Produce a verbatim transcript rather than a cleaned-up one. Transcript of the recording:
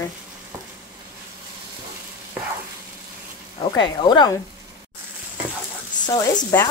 Okay, hold on. So it's about